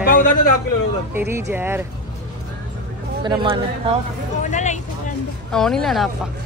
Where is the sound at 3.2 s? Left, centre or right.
Centre.